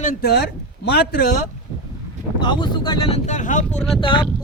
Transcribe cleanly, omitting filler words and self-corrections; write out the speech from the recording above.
नंतर मात्र पाऊस उघडल्यानंतर हा पूर्णतः.